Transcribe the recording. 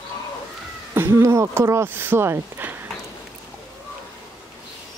Ну, красавец.